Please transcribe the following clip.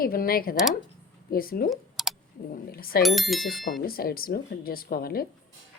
ఇవి ఉన్నాయి కదా పీసులు, ఇదిగోండి ఇలా సైడ్ తీసేసుకోండి, సైడ్స్లో కట్ చేసుకోవాలి.